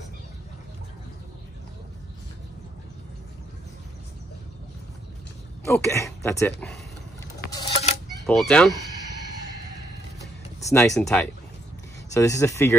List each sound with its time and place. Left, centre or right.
5.7 s speech: centre
7.6 s a sound: left
8.3 s speech: centre
10.7 s speech: centre